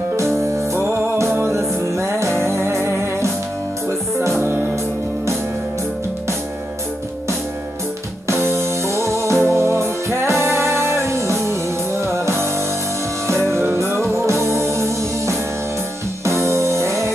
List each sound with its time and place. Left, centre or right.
0.1 s music: right
4.4 s music: right
8.3 s music: right